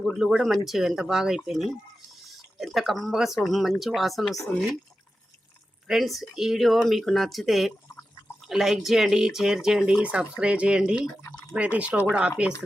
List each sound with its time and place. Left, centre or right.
0.0 s speech: centre
5.9 s speech: centre
10.0 s speech: centre